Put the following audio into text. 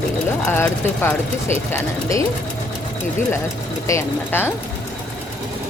ఆడుతూ పాడుతూ చేశానండి. ఇది లాస్ట్ బిట్టే అనమాట.